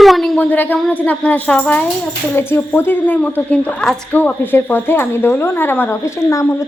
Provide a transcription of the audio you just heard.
Morning বন্ধুরা, কেমন আছেন আপনারা সবাই? চলেছি প্রতিদিনের মতো কিন্তু আজকেও অফিসের পথে। আমি দোলন, আর আমার অফিসের নাম হলো